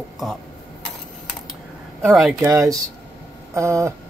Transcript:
up. All right, guys.